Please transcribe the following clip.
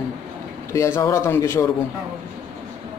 तो ये ऐसा हो रहा था उनके शोहर को। हाँ।